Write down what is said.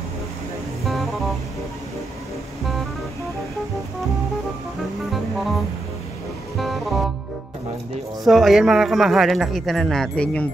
So, ayan mga kamahalan, nakita na natin yung